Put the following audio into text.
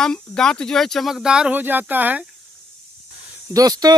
दांत जो है चमकदार हो जाता है। दोस्तों।